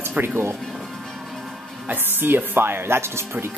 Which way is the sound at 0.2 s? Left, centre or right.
Right.